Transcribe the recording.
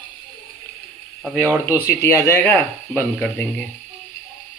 अभी और 2 सीटी आ जाएगा, बंद कर देंगे।